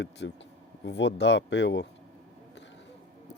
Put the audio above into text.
Вода, пиво.